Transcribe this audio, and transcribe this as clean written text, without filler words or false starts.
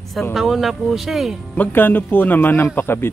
Isang taon na po siya eh. Magkano po naman ang pakabit?